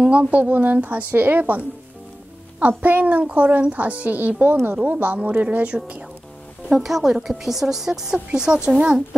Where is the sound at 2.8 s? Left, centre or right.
Right.